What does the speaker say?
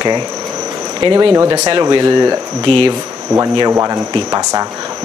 Okay? Anyway, no, the seller will give 1 year warranty pa sa